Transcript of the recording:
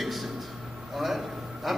Fix it. All right? I'm